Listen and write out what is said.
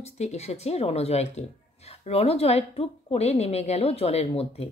খুঁজতে এসেছে রণজয়কে। রণজয় টুপ করে নেমে গেল জলের মধ্যে।